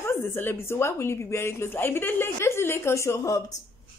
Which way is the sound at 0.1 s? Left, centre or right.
Left.